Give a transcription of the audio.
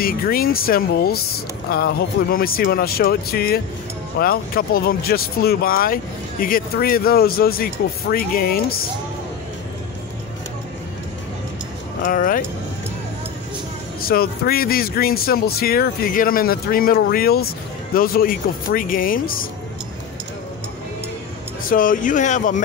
The green symbols, hopefully when we see one, I'll show it to you. Well, a couple of them just flew by. You get three of those. Those equal free games. All right. So three of these green symbols here, if you get them in the three middle reels, those will equal free games. So you have a